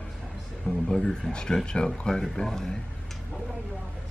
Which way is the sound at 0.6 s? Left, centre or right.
Centre.